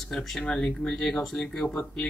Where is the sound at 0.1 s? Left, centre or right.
Centre.